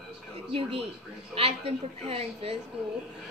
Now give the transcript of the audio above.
Yugi, I've been preparing for this duel.